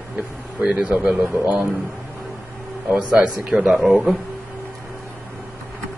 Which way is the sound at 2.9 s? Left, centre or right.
Centre.